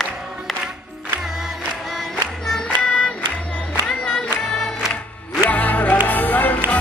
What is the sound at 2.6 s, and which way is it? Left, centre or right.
Child singing, left.